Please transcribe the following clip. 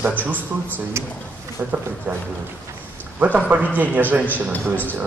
Чувствуется, и это притягивает. В этом поведение женщины, то есть.